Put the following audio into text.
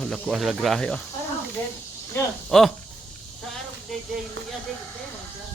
Lako ang lagrahe oh. Oh.